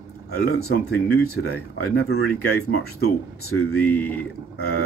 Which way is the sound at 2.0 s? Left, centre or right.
Left.